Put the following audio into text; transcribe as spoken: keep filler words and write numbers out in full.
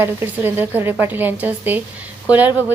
Advocate Surendra खर्डे पाटील यांच्या हस्ते कोल्हार भगवती.